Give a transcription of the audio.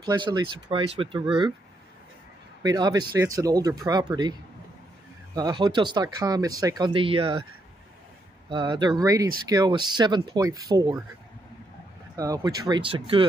Pleasantly surprised with the room. I mean, obviously it's an older property. Hotels.com, it's like on the their rating scale was 7.4, which rates a good.